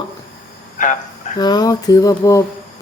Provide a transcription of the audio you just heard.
ครับ เอาถือว่าบ่